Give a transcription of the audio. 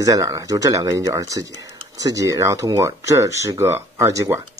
在哪儿呢？就这两个引脚是次级，次级，然后通过这是个二极管。